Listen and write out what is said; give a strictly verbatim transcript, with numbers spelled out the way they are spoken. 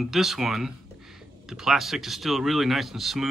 This one, the plastic is still really nice and smooth.